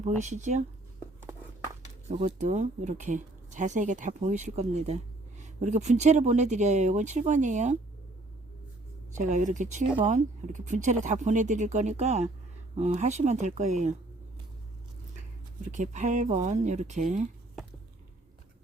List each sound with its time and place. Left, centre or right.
0.2 s speech: right
2.0 s speech: right
9.1 s speech: right
15.6 s speech: right